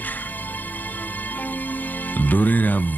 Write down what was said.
Durerea.